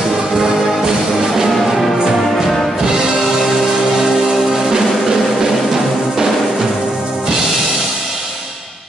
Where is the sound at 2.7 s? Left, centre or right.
Centre.